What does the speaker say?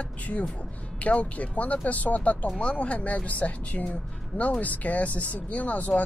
Ativo, que é o quê? Quando a pessoa está tomando o remédio certinho, não esquece, seguindo as ordens.